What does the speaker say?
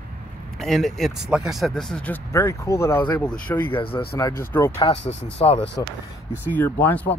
And it's, like I said, this is just very cool that I was able to show you guys this, and I just drove past this and saw this. So you see your blind spot.